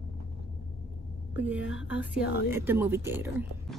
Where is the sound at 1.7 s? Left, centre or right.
Left.